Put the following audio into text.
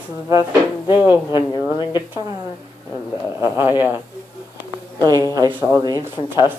This is the best thing to do when you're learning guitar. And I saw the infant test.